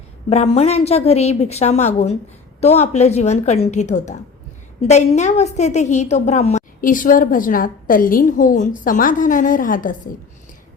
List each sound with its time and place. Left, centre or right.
0.3 s a woman's voice: left